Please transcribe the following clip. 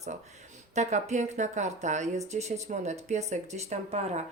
Taka piękna karta, jest 10 monet, piesek, gdzieś tam para.